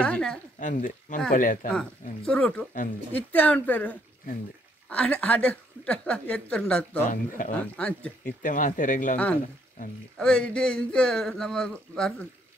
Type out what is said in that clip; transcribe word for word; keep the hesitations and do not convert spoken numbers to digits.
ಅಂದ್ ಮನ್ಪೊಳೆ ಆತ. ಸುರುಟು. ಅಂದ್. ಇತ್ತೆ ಅವನ ಪೇರು. ಅಂದ್. ಅಡೆ ಅಡೆ ಎತ್ತುಂಡತ್ತೋ ಅಂಚ. ಇತ್ತೆ ಮಾತೆರೆಗ್ಲ ಅಂದ್. ಅವೇ ಇಡೀ ಇಂಚ ನಮ್ಮ ಭಾರತ.